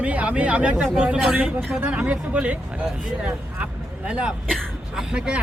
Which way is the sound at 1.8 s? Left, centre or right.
Right.